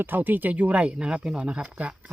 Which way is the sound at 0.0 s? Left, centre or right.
Right.